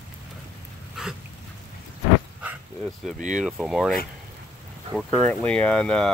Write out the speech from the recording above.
It's a beautiful morning. We're currently on